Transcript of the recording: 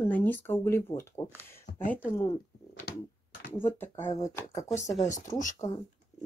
На низкоуглеводку. Поэтому вот такая вот кокосовая стружка.